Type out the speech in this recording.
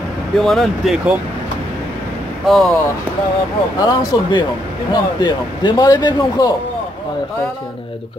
اليوم أنا نديكم، أنا نسوق بيهم، أنا نديهم démarrer بيكم خو. هاي خوتي، أنا دوكا.